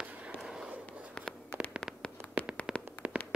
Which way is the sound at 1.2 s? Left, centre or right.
Centre.